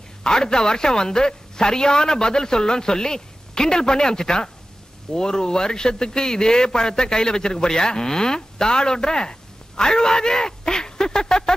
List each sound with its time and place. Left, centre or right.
0.2 s a man's voice: left